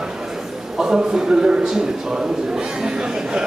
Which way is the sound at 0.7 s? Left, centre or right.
Centre.